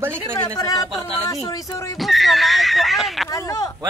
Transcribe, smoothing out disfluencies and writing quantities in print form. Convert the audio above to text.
Balik ra gina sa to Pareha tong mga lagi. Suroy-suroy, boss, nga naay kuan. Halo.